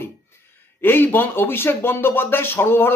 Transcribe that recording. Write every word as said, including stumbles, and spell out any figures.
এই অভিষেক বন্দ্যোপাধ্যায় সর্বভারতীয়।